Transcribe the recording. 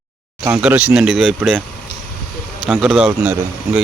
కంకర వచ్చిందండి, ఇదిగో ఇప్పుడే కంకర తాగుతున్నారు. ఇంకా.